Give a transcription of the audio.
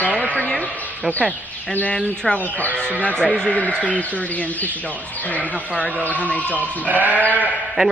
for you. Okay. And then travel costs, and that's usually between $30 and $50, depending on how far I go and how many jobs I have. And